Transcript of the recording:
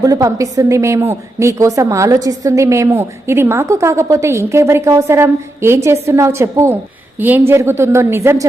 డబ్బులు పంపిస్తుంది మేము, నీ కోసం ఆలోచిస్తుంది మేము. ఇది మాకు కాకపోతే ఇంకెవరికి అవసరం? ఏం చేస్తున్నావు చెప్పు, ఏం జరుగుతుందో నిజం.